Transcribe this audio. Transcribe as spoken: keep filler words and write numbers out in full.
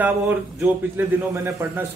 और जो पिछले दिनों मैंने पढ़ना।